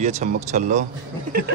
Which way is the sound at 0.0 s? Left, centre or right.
Right.